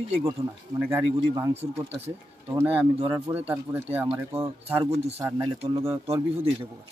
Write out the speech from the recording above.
এই ঘটনা মানে গাড়ি গুড়ি ভাঙচুর করতেছে, তখন আমি ধরার পরে তারপরে তে আমার এক স্যার বন্ধু স্যার নাইলে তোর লগে তোর বিপদ হয়ে যাবো।